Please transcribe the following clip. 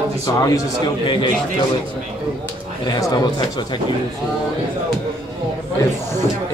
So I'll use a skill pay gauge to fill it, and it has double attack, so attack you for if.